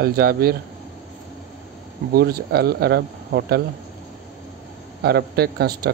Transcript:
Al Jabir, Burj Al Arab hotel, Arabtec.